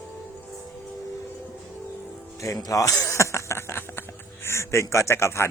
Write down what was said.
เพลงเพราะ เพลงกอจักรพันธ์